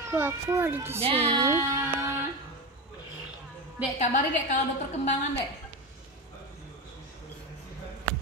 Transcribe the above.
Aku ada di sini. Dah. Dek, kabari, Dek, kalau ada perkembangan, Dek.